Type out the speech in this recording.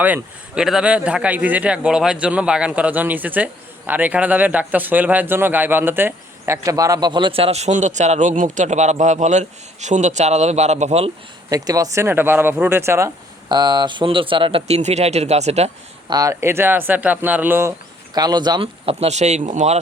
পাবেন। এটা যাবে ঢাকা ইপিজেডে এক বড় ভাইয়ের জন্য বাগান করার জন্য এসেছে। আর এখানে যাবে ডাক্তার সোহেল ভাইয়ের জন্য গাইবান্ধাতে একটা বারাব্বা ফলের চারা, সুন্দর চারা, রোগমুক্ত একটা বারাব্বা ফলের সুন্দর চারা যাবে। বারাব্বা ফল দেখতে পাচ্ছেন, এটা বারাব্বা ফ্রুটের চারা, সুন্দর চারা, একটা 3 ফিট হাইটের গাছ এটা। আর এটা আছে একটা আপনার হলো কালো জাম, আপনার সেই মহারাষ্ট্র।